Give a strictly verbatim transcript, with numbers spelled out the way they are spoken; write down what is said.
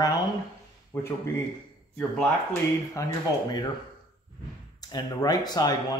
Ground, which will be your black lead on your voltmeter, and the right side one.